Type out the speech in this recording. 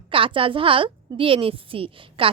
কাঁচা ঝাল দিয়ে নিচ্ছি।